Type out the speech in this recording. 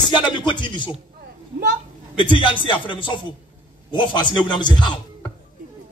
Sia na mekɔ TV so. Mete yan se afrɛ me sɔfo. Wɔ fa ase na wuna me sɛ how.